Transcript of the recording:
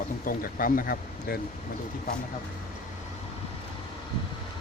ตรงๆจากปั๊มนะครับ เดินมาดูที่ปั๊มนะครับ